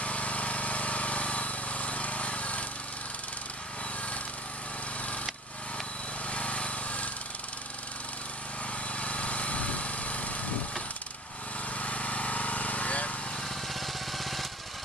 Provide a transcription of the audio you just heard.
There we go.